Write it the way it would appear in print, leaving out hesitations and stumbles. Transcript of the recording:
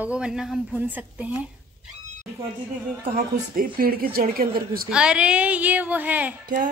वरना हम भून सकते हैं। कहाँ घुस गई? पेड़ के जड़ के अंदर घुस गई। अरे ये वो है क्या?